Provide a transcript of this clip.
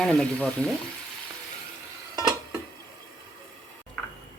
మగ్గిపోతుంది.